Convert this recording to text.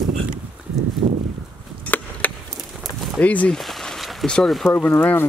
Easy. We started probing around.